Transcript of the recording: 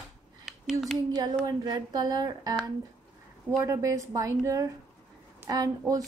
Using yellow and red color and water-based binder, and also.